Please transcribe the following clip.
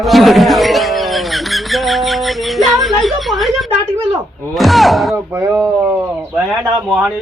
લે, હવે લઈ જાઓ મોહાણી જેમ દાટી મેલો. મારો ભયો. બયાડા મોહાણી.